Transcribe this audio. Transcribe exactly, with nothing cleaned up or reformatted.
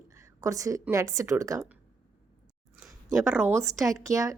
കുറച്ച് നട്ട്സ് ഇട്ട് കൊടുക്കാം. ഞാൻ ഇപ്പോൾ റോസ്റ്റാക്കിയ.